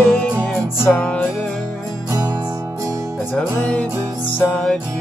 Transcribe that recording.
In silence as I lay beside you.